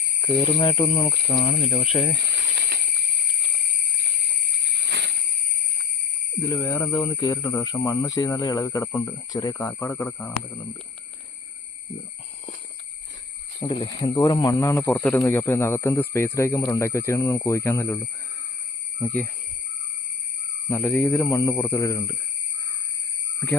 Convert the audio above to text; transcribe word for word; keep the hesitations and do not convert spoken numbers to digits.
കയറുന്നതായിട്ടൊന്നും നമുക്ക് കാണുന്നില്ല. പക്ഷേ ഇതിൽ വേറെ എന്തോ ഒന്ന് കയറിയിട്ടുണ്ട്. പക്ഷെ മണ്ണ് ചെയ്ത് നല്ല ഇളവി കിടപ്പുണ്ട്. ചെറിയ കാൽപ്പാടൊക്കെ ഇവിടെ കാണാൻ പറ്റുന്നുണ്ട്. കണ്ടില്ലേ, എന്തോരം മണ്ണാണ് പുറത്തിട്ട് നോക്കി. അപ്പോൾ അകത്തെന്ത് സ്പേസിലേക്ക് നമ്മൾ ഉണ്ടാക്കി വെച്ചേക്കണെന്ന് നമുക്ക് ഊഹിക്കാന്നല്ലേ ഉള്ളൂ. നോക്കി, നല്ല രീതിയിൽ മണ്ണ് പുറത്തിട്ടിട്ടുണ്ട്. നോക്കി.